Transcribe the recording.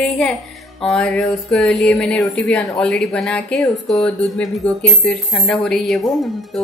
है और उसके लिए मैंने रोटी भी ऑलरेडी बना के उसको दूध में भिगो के फिर ठंडा हो रही है वो। तो।